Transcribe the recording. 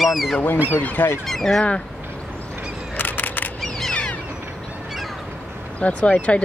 Onto the wing pretty tight. Yeah. That's why I tried